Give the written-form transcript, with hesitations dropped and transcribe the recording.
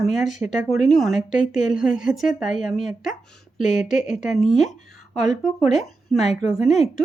আমি আর সেটা করিনি, অনেকটাই তেল হয়ে গেছে, তাই আমি একটা প্লেটে এটা নিয়ে অল্প করে মাইক্রোওভেনে একটু।